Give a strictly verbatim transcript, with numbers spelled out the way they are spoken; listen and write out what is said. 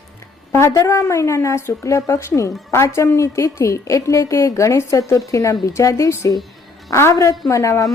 ભાદરવા મહિનાના શુક્લ પક્ષની પાંચમની તિથિ એટલે કે ગણેશ ચતુર્થીના બીજા દિવસે આ વ્રત મનાવવામાં.